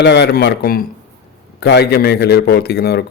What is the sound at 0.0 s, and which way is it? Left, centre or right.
Speech, left.